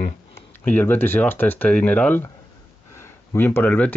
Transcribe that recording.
Y el Betis se gasta este dineral. Bien por el Betis.